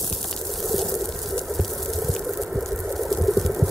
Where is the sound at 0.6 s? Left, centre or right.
Centre.